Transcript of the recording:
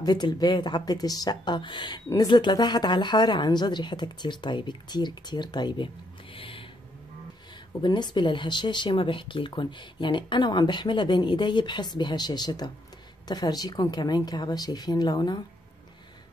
عبت البيت، عبت الشقة، نزلت لتحت على الحارة. عن جد ريحتها كتير طيبة، كتير كتير طيبة. وبالنسبة للهشاشة ما بحكي لكم، يعني أنا وعم بحملها بين إيدي بحس بهشاشتها. تفرجيكم كمان كعبة، شايفين لونها؟